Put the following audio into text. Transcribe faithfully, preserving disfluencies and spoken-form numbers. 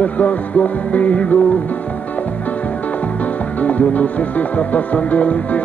Estás conmigo. Yo no sé si está pasando el tiempo.